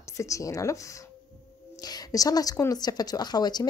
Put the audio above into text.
ب60,000. ان شاء الله تكونوا استفدتوا اخواتي. ما.